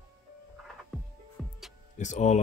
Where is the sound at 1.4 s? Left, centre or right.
Centre.